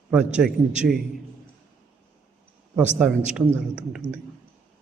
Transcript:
ప్రత్యేకించి ప్రస్తావించడం జరుగుతుంటుంది.